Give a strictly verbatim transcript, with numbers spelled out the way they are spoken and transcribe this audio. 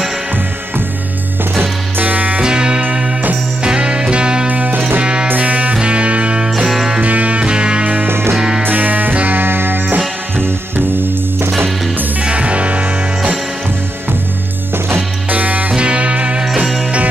(no speech)